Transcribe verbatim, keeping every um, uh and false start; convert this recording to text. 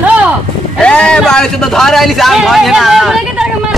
ए बाड़े तो धर आइली साहब धर ना। के तरह।